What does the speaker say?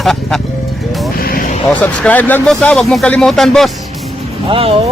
Oh, subscribe lang, boss, ha. Huwag mong kalimutan, boss. Ah, oo.